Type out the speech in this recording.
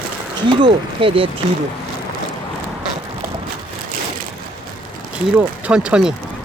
뒤로 해야 돼, 뒤로. 뒤로 천천히.